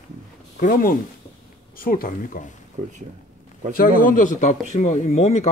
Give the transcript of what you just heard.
그러면 수월도 아닙니까? 그렇지. 자기 혼자서 다 치면 몸이.